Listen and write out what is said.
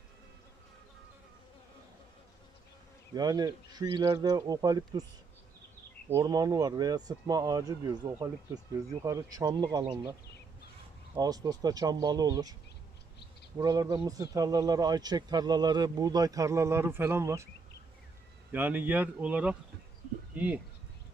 Yani şu ileride okaliptüs ormanı var veya sıtma ağacı diyoruz, okaliptüs diyoruz. Yukarı çamlık alanlar. Ağustos'ta çam balı olur. Buralarda mısır tarlaları, ayçiçek tarlaları, buğday tarlaları falan var. Yani yer olarak iyi.